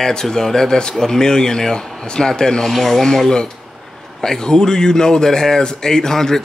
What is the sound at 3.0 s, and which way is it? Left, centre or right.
Speech, centre.